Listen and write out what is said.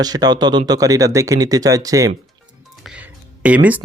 সেটাও তদন্তকারীরা দেখে নিতে চাইছে। এমএস।